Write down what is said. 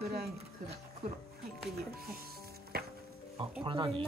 暗いね、黒。はい、次。はい。あ、これ何？